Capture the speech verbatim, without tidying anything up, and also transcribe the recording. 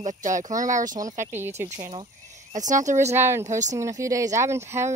But uh, coronavirus won't affect the YouTube channel. That's not the reason I haven't been posting in a few days. I've been having